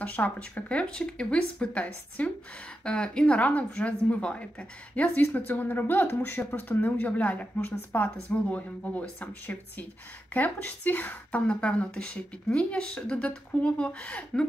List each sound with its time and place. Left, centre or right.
0.0 s speech: centre